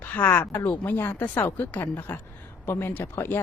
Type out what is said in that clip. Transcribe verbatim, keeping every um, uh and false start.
ภาพลูกมาย่างแต่เช้าคือกันนะคะบ่แม่นเฉพาะยา